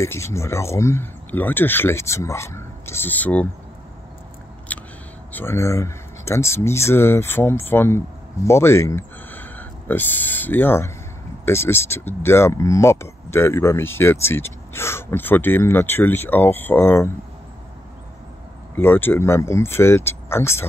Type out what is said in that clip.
Wirklich nur darum, Leute schlecht zu machen. Das ist so eine ganz miese Form von Mobbing. Es ist der Mob, der über mich herzieht und vor dem natürlich auch Leute in meinem Umfeld Angst haben.